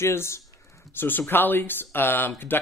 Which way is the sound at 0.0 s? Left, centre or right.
Left.